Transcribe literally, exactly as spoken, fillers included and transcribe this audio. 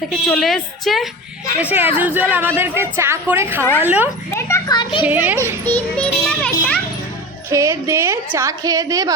থেকে চলে এসছে, এসে অ্যাজ ইউজুয়াল আমাদেরকে চা করে খাওয়ালো। খেয়ে তিন দিন না বেটা। খেয়ে দে, চা খেয়ে দে।